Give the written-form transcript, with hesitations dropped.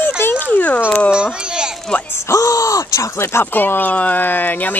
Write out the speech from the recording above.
Thank you. What? Oh, chocolate popcorn. Yummy.